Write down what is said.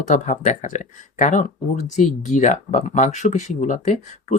ভাব দেখা যায়, কারণ ওর যে গিরা বা মাংসপেশিগুলোতে।